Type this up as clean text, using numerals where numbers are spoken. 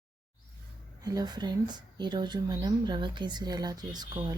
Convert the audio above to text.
Hello friends, ఈరోజు మనం రవ్వ కేసరి ఎలా చేసుకోవాలో.